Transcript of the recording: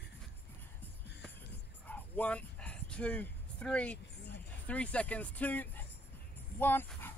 1, 2, 3, 3 seconds, 2, 1.